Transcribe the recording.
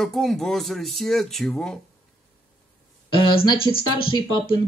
Каком возрасте и от чего? Значит, старший папин.